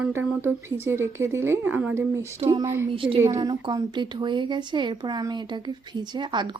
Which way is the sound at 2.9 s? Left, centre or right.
Right.